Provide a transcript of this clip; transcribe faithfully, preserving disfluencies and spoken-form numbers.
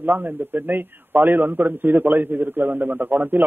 இந்த பெண்ணை பாலியல் வன்கொடுமை செய்து கொலை செய்திருக்க வேண்டும் என்ற கோணத்தில்.